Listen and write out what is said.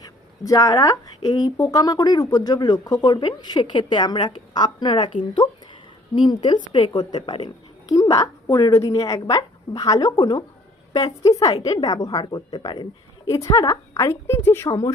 যারা এই পোকামাকড়ের উপদ্রব লক্ষ্য করবেন, সেক্ষেত্রে আপনারা কিন্তু নিম তেল স্প্রে করতে পারেন, কিংবা 15 দিনে একবার ভালো কোনো পেস্টিসাইডের ব্যবহার করতে পারেন। এছাড়া আরেকটি যে সমস্যা।